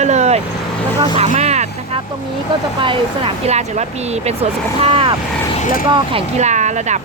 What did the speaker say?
เลย แล้วก็สามารถนะคะตรงนี้ก็จะไปสนามกีฬา700 ปี เป็นสวนสุขภาพ แล้วก็แข่งกีฬาระดับ